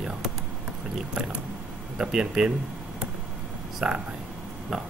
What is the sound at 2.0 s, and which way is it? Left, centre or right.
Speech, centre.